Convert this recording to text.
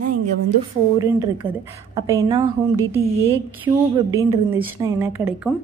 இங்கே வந்து 4ன்னு இருக்குது. அப்போ என்ன ஆகும்? DTA cube அப்படின்னு இருந்துச்சுன்னா என்ன கிடைக்கும்?